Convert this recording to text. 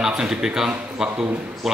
Absen di BK waktu pulang.